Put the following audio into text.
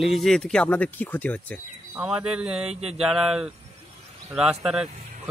যে এতে কি আপনাদের কি ক্ষতি হচ্ছে? আমাদের এই যে যারা রাস্তাটা।